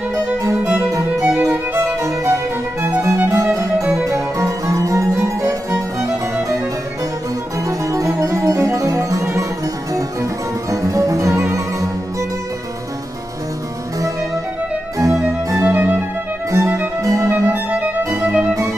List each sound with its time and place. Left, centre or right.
0.1 s music: right
7.6 s music: right
10.7 s music: right
15.0 s harpsichord: right
15.6 s music: right
16.4 s music: right
17.3 s music: right